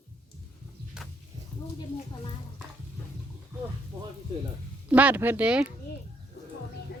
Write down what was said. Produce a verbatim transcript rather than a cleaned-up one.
ลูกจะมูเข้ามา บ้านเพิ่นเด้ นี่พ่อแม่